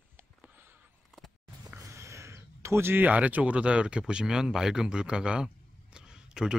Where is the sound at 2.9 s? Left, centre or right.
Right.